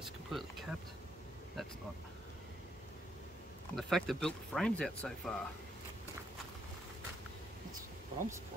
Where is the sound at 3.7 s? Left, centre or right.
Centre.